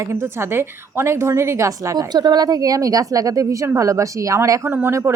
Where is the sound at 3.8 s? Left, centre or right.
Right.